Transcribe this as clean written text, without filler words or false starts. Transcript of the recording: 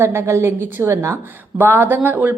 മാനദണ്ഡങ്ങൾ ലംഘിച്ചുവെന്ന വാദങ്ങൾ.